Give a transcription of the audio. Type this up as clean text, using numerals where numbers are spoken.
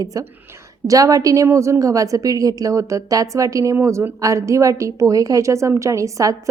ज्या वाटीने मोजून गव्हाचं पीठ घेतलं होतं त्याच वाटीने मोजून अर्धी वाटी पोहे खायच्या चमच्याने 7.